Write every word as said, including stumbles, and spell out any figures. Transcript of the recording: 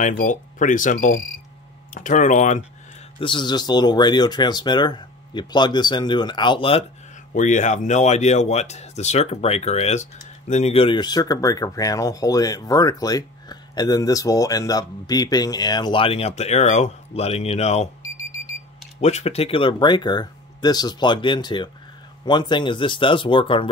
Volt, pretty simple. Turn it on. This is just a little radio transmitter. You plug this into an outlet where you have no idea what the circuit breaker is. And then you go to your circuit breaker panel, holding it vertically, and then this will end up beeping and lighting up the arrow, letting you know which particular breaker this is plugged into. One thing is this does work on